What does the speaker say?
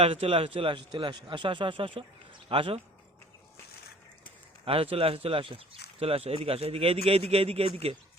আসো, চলে আসো, চলে আসো, চলে আসো, আসো, আসো, আসো, আসো, আসো, আসো, চলে আসো, চলে আসো, চলে আসো, এদিকে আসো, এদিকে, এদিকে, এদিকে, এদিকে, এদিকে।